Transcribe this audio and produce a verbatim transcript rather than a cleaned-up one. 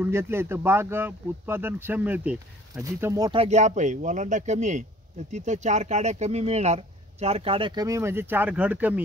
घेतले तर बाग उत्पादनक्षम मिळते. जिथं मोठा गॅप आहे, वलांडा कमी आहे, तर तिथं चार काड्या कमी मिळणार. चार काड्या कमी म्हणजे चार घड कमी.